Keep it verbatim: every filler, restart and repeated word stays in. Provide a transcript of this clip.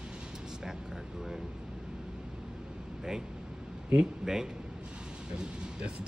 Snap, crackle, and bang. Hmm? Bang. That's the